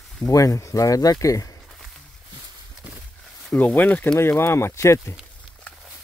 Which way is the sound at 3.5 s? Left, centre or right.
Left.